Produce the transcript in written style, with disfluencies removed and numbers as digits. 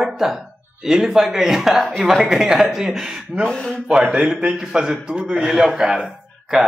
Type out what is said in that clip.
Importa. Ele vai ganhar e vai ganhar dinheiro. Não importa, ele tem que fazer tudo e ele é o cara. Cara.